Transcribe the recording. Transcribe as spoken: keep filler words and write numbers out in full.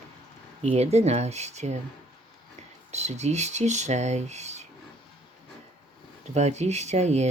jedenaście, trzydzieści sześć, dwadzieścia jeden.